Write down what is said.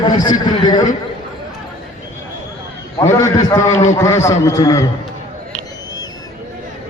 దర్శిత్ రెడ్డి గారు మొదటి స్థానంలో కొనసాగుతున్నారు.